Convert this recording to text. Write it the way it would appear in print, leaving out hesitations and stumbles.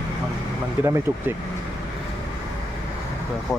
มันจะได้ไม่จุกจิก เผื่อคน